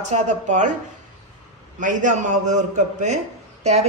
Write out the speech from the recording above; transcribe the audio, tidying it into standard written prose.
காய்ச்சாத பால், மைதா மாவு ஒரு கப்பு, தேவை.